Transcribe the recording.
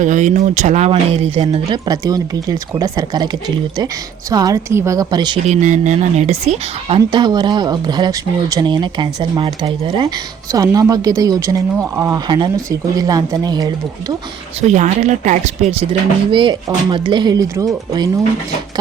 ಏನು ಚಲಾವಣೆಯಲ್ಲಿದೆ ಅನ್ನೋದ್ರ ಪ್ರತಿಯೊಂದು ಡೀಟೇಲ್ಸ್ ಕೂಡ ಸರ್ಕಾರಕ್ಕೆ ತಿಳಿಯುತ್ತೆ. ಸೊ ಆ ರೀತಿ ಇವಾಗ ಪರಿಶೀಲನೆಯನ್ನು ನಡೆಸಿ ಅಂತಹವರ ಗೃಹಲಕ್ಷ್ಮಿ ಯೋಜನೆಯನ್ನು ಕ್ಯಾನ್ಸಲ್ ಮಾಡ್ತಾ ಇದ್ದಾರೆ. ಸೊ ಅನ್ನಭಾಗ್ಯದ ಯೋಜನೆಯೂ ಹಣನೂ ಸಿಗೋದಿಲ್ಲ ಅಂತಲೇ ಹೇಳಬಹುದು. ಸೊ ಯಾರೆಲ್ಲ ಟ್ಯಾಕ್ಸ್ ಪೇಯರ್ಸ್ ಇದ್ದರೆ, ನೀವೇ ಮೊದಲೇ ಹೇಳಿದರು ಏನು.